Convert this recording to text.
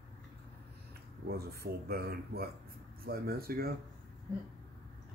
It was a full bone, what, 5 minutes ago?